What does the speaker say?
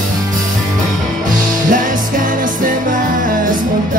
Las ganas de más.